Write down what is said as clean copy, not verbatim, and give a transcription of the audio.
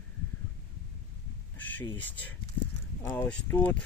Шість. А ось тут.